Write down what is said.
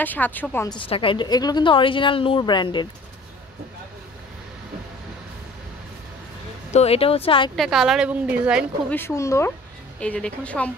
750 টাকা। এগুলো কিন্তু অরিজিনাল নূর ব্র্যান্ডের। তো এটা হচ্ছে আরেকটা কালার এবং ডিজাইন, খুবই সুন্দর। এই যে দেখুন।